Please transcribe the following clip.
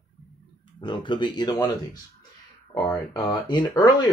It could be either one of these. All right. In earlier